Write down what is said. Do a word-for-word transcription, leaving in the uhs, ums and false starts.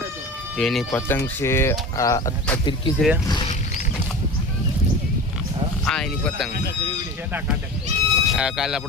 એની પતંગ છે, આ આ તિરકી છે, આ એની પતંગ. આ કાલ આપણે.